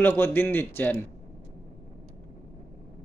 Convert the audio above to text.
কতদিন দিচ্ছেন?